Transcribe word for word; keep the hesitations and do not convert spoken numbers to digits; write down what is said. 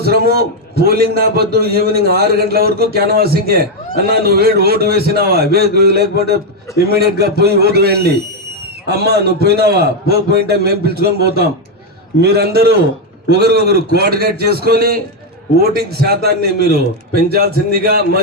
అవసరము. Polling కాపొద్దు evening ఆరు గంటల వరకు క్యాన్వాసింగే. అన్నా, నువ్వు వేడు ఓటు వేసినావా? వే- లేకపోతే ఇమ్మీడియట్ గా పోయి ఓటు వేయండి. అమ్మా, నువ్వు పోయినావా? పోకపోయింటే మేము పిలుచుకొని పోతాం. మీరందరూ ఒకరికొకరు కోఆర్డినేట్ చేసుకొని ఓటింగ్ శాతాన్ని మీరు పెంచాల్సిందిగా.